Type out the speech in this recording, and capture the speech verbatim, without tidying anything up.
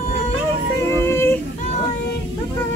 Bye. Bye.